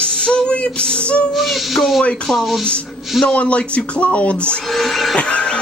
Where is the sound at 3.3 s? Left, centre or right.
Left.